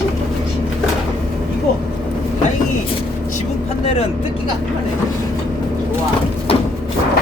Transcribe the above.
이거 다행히 지붕 판넬은 뜯기가 편해. 좋아.